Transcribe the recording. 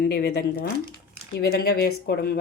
ఈ విధంగా వేసుకోవడం.